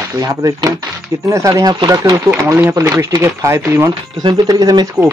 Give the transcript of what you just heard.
तो यहाँ पर देखते हैं कितने सारे यहाँ प्रोडक्ट है दोस्तों। ओनली यहाँ पर लिपस्टिक है 5 in 1। तो सिंपली तरीके से मैं इसको